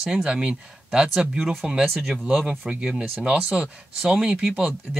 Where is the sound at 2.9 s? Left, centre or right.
Right.